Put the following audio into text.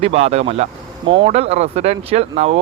ബാധകമല്ല. Model residential.